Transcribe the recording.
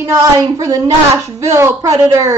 For the Nashville Predators.